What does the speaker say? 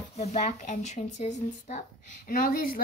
The back entrances and stuff. And all these.